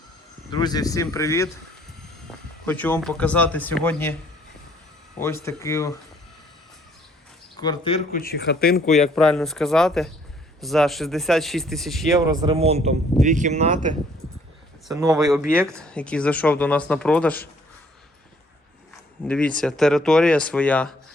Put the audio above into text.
Друзі, всім привіт! Хочу вам показати сьогодні ось таку квартирку чи хатинку, як правильно сказати, за 66 тисяч євро з ремонтом. Дві кімнати. Це новий об'єкт, який зайшов до нас на продаж. Дивіться, територія своя.